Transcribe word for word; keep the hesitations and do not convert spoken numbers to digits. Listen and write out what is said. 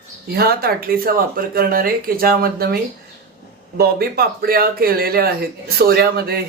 ह्या ताटलीचा वापर करणार आहे की ज्यामधनं मी बॉबी पापड्या केलेल्या आहेत सोऱ्यामध्ये.